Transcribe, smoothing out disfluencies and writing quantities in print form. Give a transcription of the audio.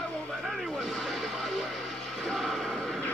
I won't let anyone stand in my way!